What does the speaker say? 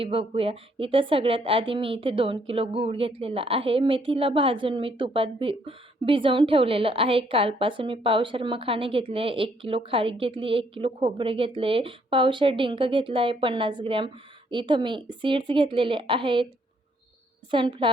बघूया. इथं सगळ्यात आधी मी इथे 2 किलो गूळ घेतलेला आहे. मेथीला भाजून मी तुपात भिजवून ठेवलेलं आहे कालपासून. मी पावशेर मखाणे घेतले, 1 किलो खारीक घेतली, 1 किलो खोबरे घेतले, पावशेर डिंक घेतला आहे, 50 ग्रॅम इथं मी सीड्स घेतलेले आहेत सनफ्लावर.